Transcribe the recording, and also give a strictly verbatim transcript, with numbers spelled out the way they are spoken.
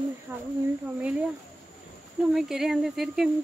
Me dejaban en mi familia. No me querían decir que mi